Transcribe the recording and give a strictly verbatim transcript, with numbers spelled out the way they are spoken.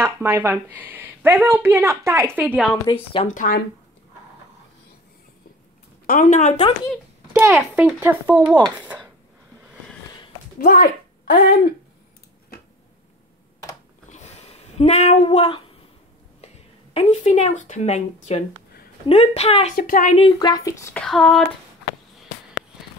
Up my phone. There will be an updated video on this sometime. Oh no, don't you dare think to fall off. Right, um, now, uh, anything else to mention? New power supply, new graphics card.